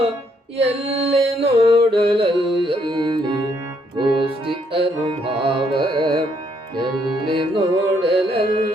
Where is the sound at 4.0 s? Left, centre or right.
Centre.